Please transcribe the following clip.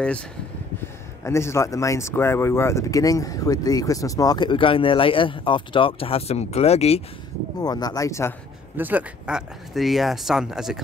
And this is like the main square where we were at the beginning with the Christmas market. We're going there later after dark to have some glögi. More on that later. Let's look at the sun as it comes.